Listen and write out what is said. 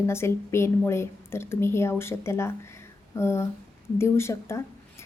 नसेल पेनमुळे, तर तुम्ही हे औषध त्याला देऊ शकता.